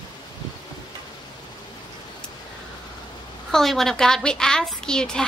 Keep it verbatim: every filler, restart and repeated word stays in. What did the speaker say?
Holy One of God, we ask you to